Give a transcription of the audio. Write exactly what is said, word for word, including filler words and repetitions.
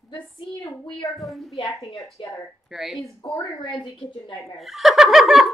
The scene we are going to be acting out together Right. is Gordon Ramsay Kitchen Nightmares.